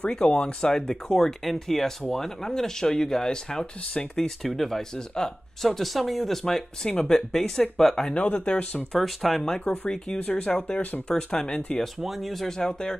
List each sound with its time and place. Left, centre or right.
0.1 s speech: centre
4.4 s speech: centre
5.7 s speech: centre
8.1 s speech: left
9.0 s speech: centre
9.8 s speech: left
10.4 s speech: centre
12.0 s speech: centre